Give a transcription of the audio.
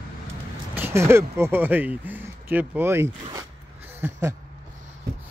Good boy. Good boy.